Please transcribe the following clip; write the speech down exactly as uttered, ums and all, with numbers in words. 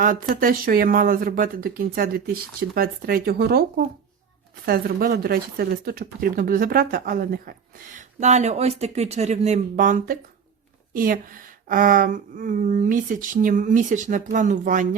Це те, що я мала зробити до кінця дві тисячі двадцять третього року. Все зробила. До речі, цей листочок потрібно буде забрати, але нехай. Далі ось такий чарівний бантик і а, місячні, місячне планування.